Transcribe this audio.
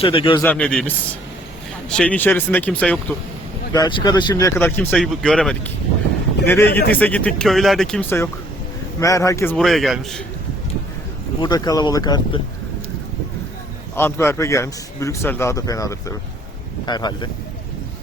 De gözlemlediğimiz şeyin içerisinde kimse yoktu. Belçika'da şimdiye kadar kimseyi göremedik. Nereye gittiyse gittik, köylerde kimse yok. Meğer herkes buraya gelmiş. Burada kalabalık arttı. Antwerp'e gelmiş. Brüksel daha da fenadır tabii. Herhalde.